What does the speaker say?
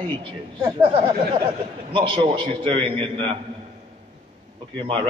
Ages. I'm not sure what she's doing in looking in my